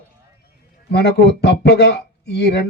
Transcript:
మనకు తప్పగా ఈ రెండు.